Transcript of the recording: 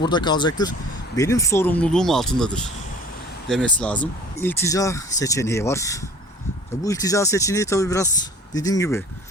Burada kalacaktır. Benim sorumluluğum altındadır demesi lazım. İltica seçeneği var. Bu iltica seçeneği tabii biraz dediğim gibi.